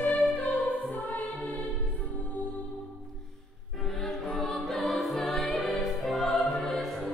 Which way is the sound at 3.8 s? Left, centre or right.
Centre.